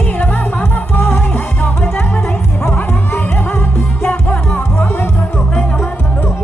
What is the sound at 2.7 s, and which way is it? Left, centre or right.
Music, left.